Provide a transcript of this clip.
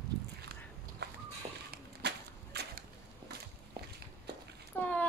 ก็